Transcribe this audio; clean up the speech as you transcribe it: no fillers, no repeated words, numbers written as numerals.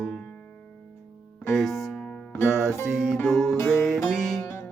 Es, la, si, do, re, mi.